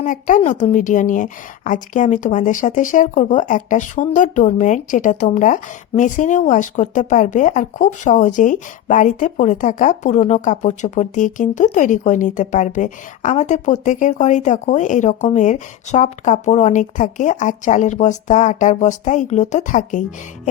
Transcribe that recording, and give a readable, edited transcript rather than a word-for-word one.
একটা নতুন ভিডিও নিয়ে। আজকে আমি তোমাদের সাথে শেয়ার করব একটা সুন্দর ডোরম্যাট, যেটা তোমরা মেশিনে ওয়াশ করতে পারবে আর খুব সহজেই বাড়িতে পড়ে থাকা পুরনো কাপড় চোপড় দিয়ে কিন্তু তৈরি করে নিতে পারবে। আমাদের প্রত্যেকের ঘরেই দেখো এরকমের সফট কাপড় অনেক থাকে, আর চালের বস্তা, আটার বস্তা এগুলো তো থাকেই।